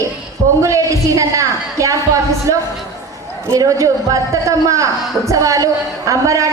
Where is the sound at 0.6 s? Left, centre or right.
Right.